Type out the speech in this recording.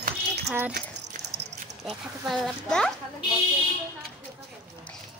আর দেখাতে পারলাম না।